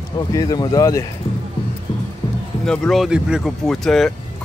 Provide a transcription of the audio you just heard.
Ok, idemo dalje. Na brod i preko puta je.